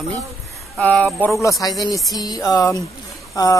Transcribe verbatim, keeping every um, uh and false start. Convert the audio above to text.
আমি বড়গুলো সাইজে নিচ্ছি।